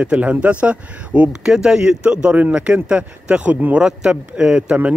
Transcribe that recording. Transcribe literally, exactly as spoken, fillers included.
الهندسة، وبكده تقدر انك انت تاخد مرتب.